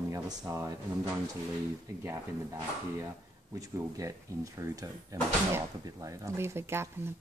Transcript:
On the other side, and I'm going to leave a gap in the back here, which we'll get in through to and sew up a bit later. Leave a gap in the